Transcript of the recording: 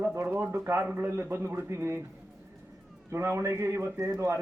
ದೊಡ್ಡ ದೊಡ್ಡ ಕಾರ್ಗಳಲ್ಲಿ ಬಂದು ಬಿಡ್ತೀವಿ. ಚುನಾವಣೆಗೆ ಇವತ್ತೇನು.